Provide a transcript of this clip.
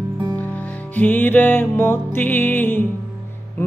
Hire moti.